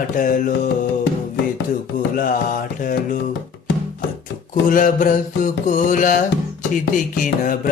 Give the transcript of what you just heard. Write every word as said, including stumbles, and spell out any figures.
ఆటలో వెతుకులాటలు, అతుకుల బ్రతుకుల చితికిన.